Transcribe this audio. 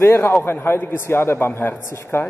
Wäre auch ein heiliges Jahr der Barmherzigkeit.